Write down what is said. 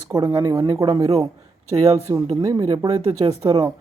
చేసుకోవడం కానీ ఇవన్నీ కూడా మీరు చేయాల్సి ఉంటుంది. మీరు ఎప్పుడైతే చేస్తారో.